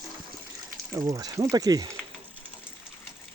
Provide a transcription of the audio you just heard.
Вот. Ну, такий.